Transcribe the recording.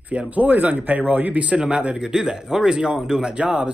If you had employees on your payroll, you'd be sending them out there to go do that. The only reason y'all aren't doing that job is